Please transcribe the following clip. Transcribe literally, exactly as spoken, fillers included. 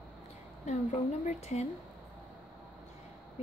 Now row number ten,